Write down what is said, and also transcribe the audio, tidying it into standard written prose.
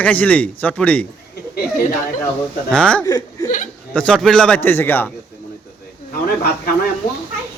খাইছিলি চটপটি? হ্যাঁ, তো চটপটি লাগাইতেছে কা? খাও নাই ভাত, খাও নাই আম্মু?